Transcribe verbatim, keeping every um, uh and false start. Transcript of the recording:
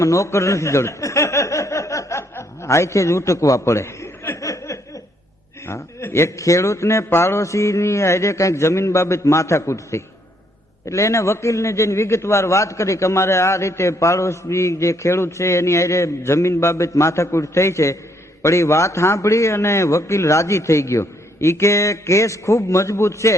નોકર નથી જડતો, આઈથે જ ઉટકવા પડે. હા, એક ખેડૂતને પાડોશીની હારે કંઈક જમીન બાબત માથાકૂટ થઈ, એટલે એને વકીલને જઈને વિગતવાર વાત કરી કે અમારે આ રીતે પાડોશી જે ખેડૂત છે એની હારે જમીન બાબત માથાકૂટ થઈ છે. પણ એ વાત સાંભળી અને વકીલ રાજી થઈ ગયો. એ કે કેસ ખૂબ મજબૂત છે.